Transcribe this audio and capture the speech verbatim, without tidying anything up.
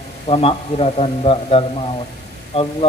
wa maghfiratan ba'dal maut. Allah.